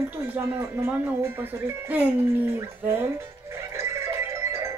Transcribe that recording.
Nomás me voy a pasar este nivel.